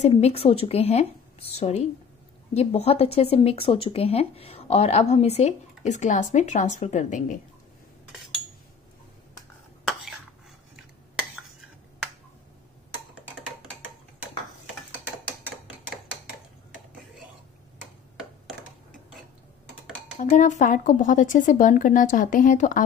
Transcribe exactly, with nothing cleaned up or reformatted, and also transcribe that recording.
से मिक्स हो चुके हैं, सॉरी ये बहुत अच्छे से मिक्स हो चुके हैं और अब हम इसे इस ग्लास में ट्रांसफ़र कर देंगे। अगर आप फैट को बहुत अच्छे से बर्न करना चाहते हैं तो आप।